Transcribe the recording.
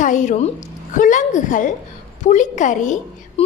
தயிரும் கிழங்குகள், புளிக்கறி.